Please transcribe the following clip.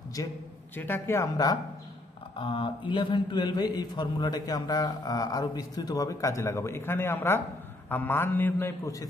যেটাকে আমরা 11-12-এ এই ফর্মুলাটাকে আমরা আরও বিস্তৃতভাবে কাজে লাগাবো। এখানে আমরা মান নির্ণয় প্রসেস।